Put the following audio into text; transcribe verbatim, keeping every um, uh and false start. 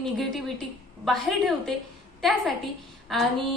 Negativity बाहेर ठेवते त्यासाठी. आणि.